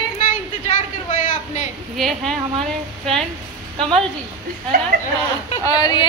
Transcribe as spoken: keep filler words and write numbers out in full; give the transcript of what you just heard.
इतना इंतजार करवाया आपने। ये हैं हमारे फ्रेंड कमल जी, है ना? और ये।